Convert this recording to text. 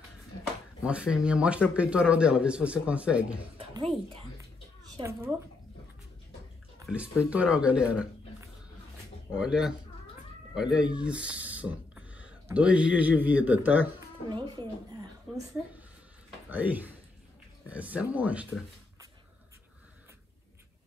Uma fêmea, mostra o peitoral dela, vê se você consegue. Calma aí, tá? Deixa eu vou. Olha esse peitoral, galera. Olha, olha isso. 2 dias de vida, tá? Também, filha da russa. Aí, essa é monstra.